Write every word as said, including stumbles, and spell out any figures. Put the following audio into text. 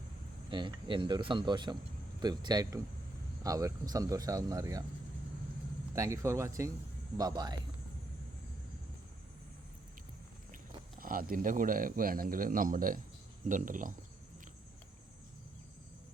എന്റെ ഒരു സന്തോഷം തീർച്ചയായിട്ടും അവർക്കും സന്തോഷമാകുമെന്നറിയാം. Thank you for watching. Bye bye. അതിന്റെ കൂടെ വേണമെങ്കിൽ നമ്മുടെ ഇതുണ്ടല്ലോ.